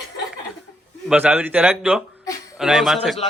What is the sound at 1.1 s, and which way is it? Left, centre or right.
Speech, centre.